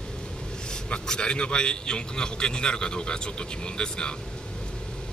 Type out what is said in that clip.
まあ、下りの場合四駆が保険になるかどうかちょっと疑問ですが。